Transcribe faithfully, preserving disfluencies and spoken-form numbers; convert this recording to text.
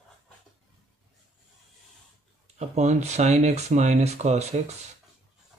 upon sine x minus cos x.